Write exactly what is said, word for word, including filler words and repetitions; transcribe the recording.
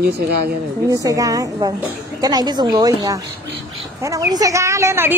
Như xe ga kia này. Như xe ga ấy, vâng. Cái này biết dùng rồi nhỉ. Thế nào có như xe ga lên là đi.